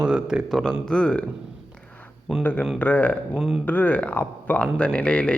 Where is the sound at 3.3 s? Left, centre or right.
Centre.